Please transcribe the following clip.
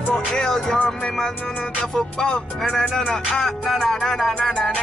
4 L's, y'all make my no no for both. Na na na na na na na na na na.